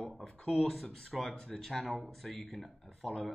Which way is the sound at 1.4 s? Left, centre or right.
Centre.